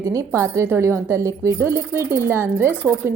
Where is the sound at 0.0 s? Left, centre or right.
Right.